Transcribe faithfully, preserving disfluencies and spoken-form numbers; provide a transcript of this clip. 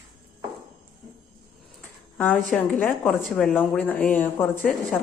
ആവശ്യമെങ്കിൽ കുറച്ച് വെള്ളവും കൂടി, കുറച്ച്.